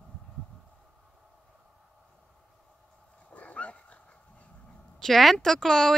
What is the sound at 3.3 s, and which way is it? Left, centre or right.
Dog, left.